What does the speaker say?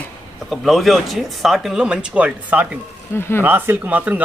ఒక బ్లౌజే వచ్చి సాటిన్ లో మంచి quality satin, raw silk మాత్రం.